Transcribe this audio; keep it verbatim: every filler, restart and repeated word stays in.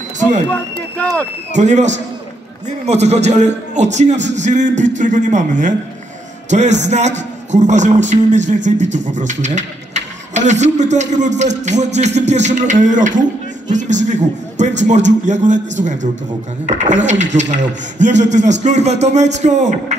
Słuchaj, Dokładnie tak! Ponieważ nie wiem, o co chodzi, ale odcinam się z jedynym beat, którego nie mamy, nie? To jest znak, kurwa, że musimy mieć więcej bitów po prostu, nie? Ale zróbmy to, jak robił w dwudziestym pierwszym roku, w dwudziestym pierwszym wieku. Powiem ci, mordziu, ja go nawet nie słuchałem tego kawałka, nie? Ale oni go znają. Wiem, że ty znasz, kurwa, Tomeczko!